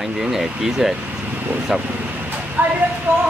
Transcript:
Anh đến để ký duyệt bộ sọc.